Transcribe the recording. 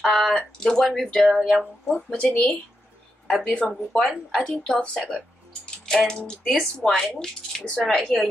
The one with the yang apa, macam ni, I beli from Groupon. I think 12 set kot. And this one right here.